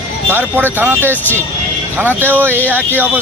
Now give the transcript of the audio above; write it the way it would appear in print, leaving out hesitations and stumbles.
তারপরে থানাতে এসেছি, থানাতেও এই একই অবস্থা।